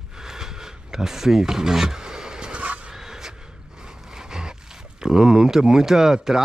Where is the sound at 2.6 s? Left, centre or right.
Right.